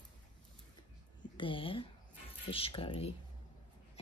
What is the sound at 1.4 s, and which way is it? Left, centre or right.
Speech, centre.